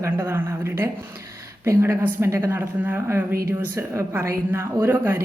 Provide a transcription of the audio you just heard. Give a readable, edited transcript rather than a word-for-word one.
കണ്ടതാണ്. അവരുടെ പെങ്ങളുടെ ഹസ്ബൻഡൊക്കെ നടത്തുന്ന വീഡിയോസ് പറയുന്ന ഓരോ കാര്യങ്ങളും.